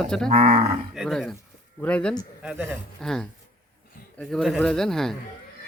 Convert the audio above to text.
বাচ্চাটা ঘুরাই দেন, ঘুরাই দেন। হ্যাঁ, দেখেন। হ্যাঁ, একেবারে ঘুরাই দেন। হ্যাঁ।